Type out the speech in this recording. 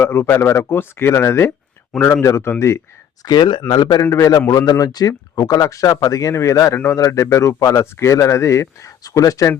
రూపాయల వరకు స్కేల్ అనేది ఉండడం జరుగుతుంది. స్కేల్ 42,300 నుంచి 1,15,270 రూపాయల స్కేల్ అనేది స్కూల్ అసిస్టెంట్.